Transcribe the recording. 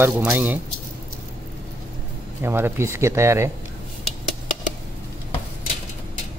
बार घुमाएंगे, ये हमारा पीस के तैयार है।